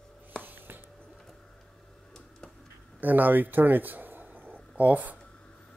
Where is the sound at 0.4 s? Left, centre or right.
Right.